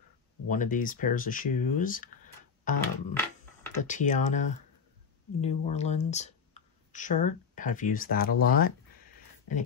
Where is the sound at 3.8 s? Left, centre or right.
Centre.